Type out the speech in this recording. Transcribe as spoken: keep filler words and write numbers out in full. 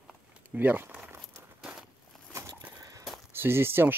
Вверх. В связи с тем,